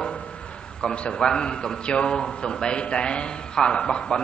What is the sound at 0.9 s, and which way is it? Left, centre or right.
A man's voice, left.